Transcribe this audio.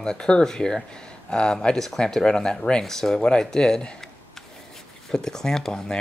The curve here, I just clamped it right on that ring. So what I did, put the clamp on there.